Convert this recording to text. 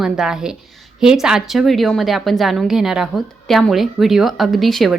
आहे, हेच आजच्या व्हिडिओमध्ये आपण जाणून घेणार आहोत. त्यामुळे व्हिडिओ अगदी शेवट.